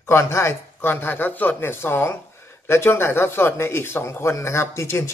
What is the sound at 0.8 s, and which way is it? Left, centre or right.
A man's voice, left.